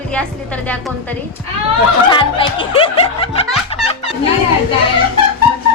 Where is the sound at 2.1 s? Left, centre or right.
Centre.